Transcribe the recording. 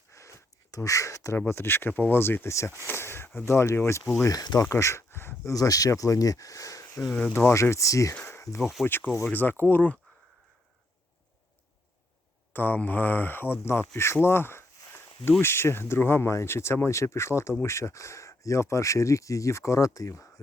Тож треба трішки повозитися. Далі ось були також защеплені два живці двохпочкових закору. Там одна пішла дужче, друга менше. Ця менше пішла, тому що я в перший рік її вкоротив.